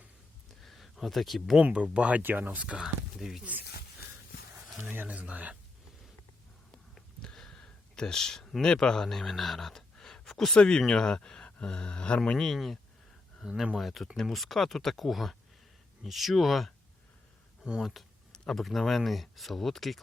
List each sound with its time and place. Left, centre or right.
0.6 s a sound: centre
1.6 s speech: centre
2.8 s speech: centre
4.9 s speech: right
6.9 s a sound: centre
10.2 s speech: centre
12.4 s speech: centre
17.7 s speech: centre
18.3 s speech: centre